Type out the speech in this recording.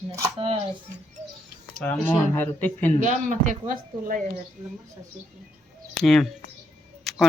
ને છાશ. મોહન હારું ટિફિન. ગામમાંથી એક વસ્તુ લઈ આવ્યા એટલે મરચાં શેકી. એમ.